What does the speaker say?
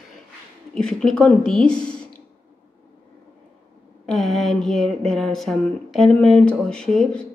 If you click on this, and here there are some elements or shapes.